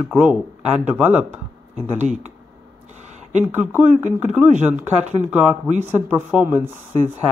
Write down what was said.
Grow and develop in the league. In conclusion, Caitlin Clark's recent performances